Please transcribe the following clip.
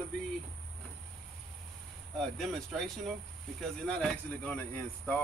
To be demonstrational because you're not actually going to install.